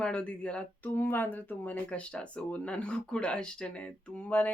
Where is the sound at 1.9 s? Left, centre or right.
Centre.